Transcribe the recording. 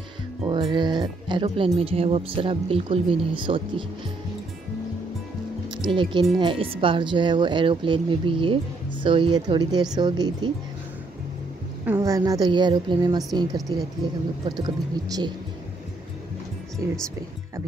और एरोप्लेन में जो है वो अप्सरा बिल्कुल भी नहीं सोती, लेकिन इस बार जो है वो एरोप्लेन में भी ये सोई है, थोड़ी देर सो गई थी, वरना तो ये एरोप्लेन में मस्ती करती रहती है, कभी ऊपर तो कभी नीचे सीट्स पे। अभी।